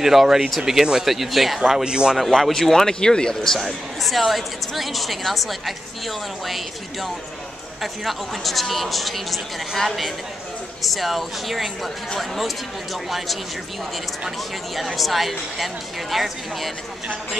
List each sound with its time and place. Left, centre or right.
0.0 s speech: centre
1.9 s speech: right
2.1 s a man's voice: centre
3.5 s speech: centre
15.0 s speech: centre